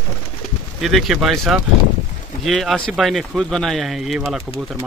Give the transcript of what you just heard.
ये देखिए भाई साहब, ये आसिफ भाई ने खुद बनाया है ये वाला कबूतर।